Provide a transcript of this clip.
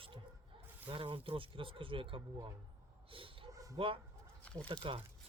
Зараз вам трошки розкажу, яка була вона. Була отака.